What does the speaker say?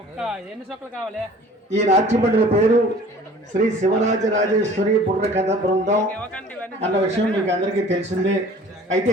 ఎన్ని సొక్కలు కావాలి? ఈ నాట్య మండలి పేరు శ్రీ శివరాజరాజేశ్వరి బుర్రకథ బృందం అన్న విషయం మీకు అందరికీ తెలిసిందే. అయితే.